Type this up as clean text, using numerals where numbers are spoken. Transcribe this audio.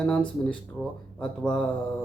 Finance minister ಅಥವಾ.